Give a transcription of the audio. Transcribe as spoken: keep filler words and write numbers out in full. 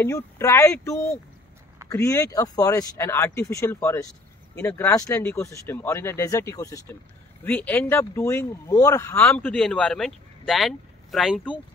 When you try to create a forest, an artificial forest in a grassland ecosystem or in a desert ecosystem, we end up doing more harm to the environment than trying to.